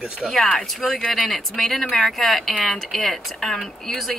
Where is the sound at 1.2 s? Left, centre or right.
Centre.